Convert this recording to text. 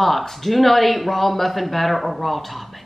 Box. Do not eat raw muffin batter or raw toppings.